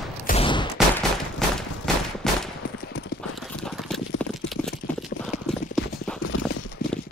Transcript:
(no speech)